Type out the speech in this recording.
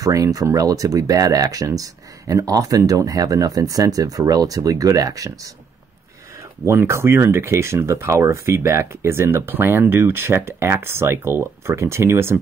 Refrain from relatively bad actions and often don't have enough incentive for relatively good actions. One clear indication of the power of feedback is in the plan, do, check, act cycle for continuous